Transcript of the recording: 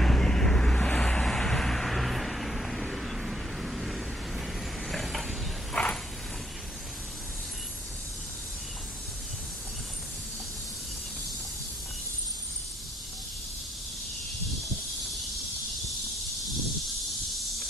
(no speech)